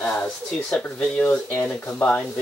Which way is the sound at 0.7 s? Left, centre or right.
Centre.